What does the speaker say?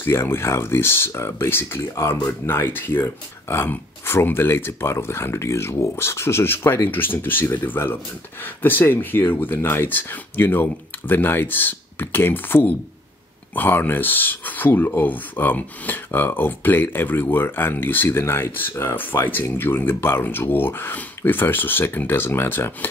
And we have this basically armored knight here from the later part of the Hundred Years' War. So it's quite interesting to see the development. The same here with the knights. You know, the knights became full harness, full of plate everywhere, and you see the knights fighting during the Barons' War. First or second, doesn't matter.